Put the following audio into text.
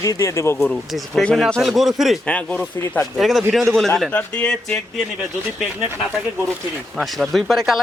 Free দিয়ে দেবো গরু। জি জি, প্রেগনেন্ট না থাকলে গরু ফ্রি। হ্যাঁ, গরু ফ্রি থাকবে। এটা কিন্তু ভিডিওতে বলে দিলেন। ডাক্তার দিয়ে চেক দিয়ে নেবে, যদি প্রেগনেন্ট না থাকে গরু ফ্রি। মাশাআল্লাহ, দুই পারে কালার।